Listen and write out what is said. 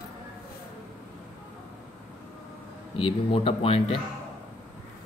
ये भी मोटा पॉइंट है।